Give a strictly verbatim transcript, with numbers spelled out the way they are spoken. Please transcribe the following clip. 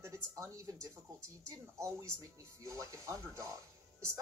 That its uneven difficulty didn't always make me feel like an underdog.